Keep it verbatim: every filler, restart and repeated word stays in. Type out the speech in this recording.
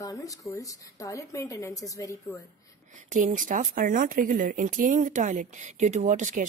Government schools, toilet maintenance is very poor. Cleaning staff are not regular in cleaning the toilet due to water scarcity.